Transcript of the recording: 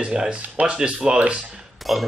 Guys, watch this flawless. Oh,